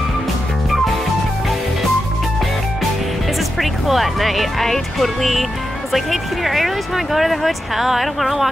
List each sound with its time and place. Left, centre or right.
3.5 s speech: centre